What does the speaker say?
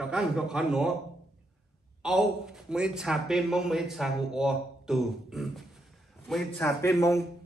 Rov qab lug rau qhov nuav, aub muaj ib txha peb Moob muaj ib txha hu ua tug, muaj ib txha peb Moob.